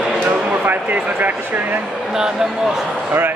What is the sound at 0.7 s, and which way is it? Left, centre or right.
Speech, right.